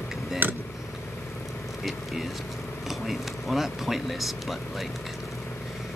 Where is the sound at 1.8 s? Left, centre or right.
Centre.